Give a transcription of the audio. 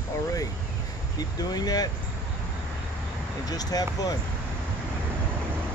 All right, keep doing that and just have fun.